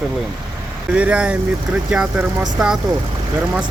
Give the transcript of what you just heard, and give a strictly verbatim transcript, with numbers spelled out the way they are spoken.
Перевіряємо відкриття термостату. Термостат.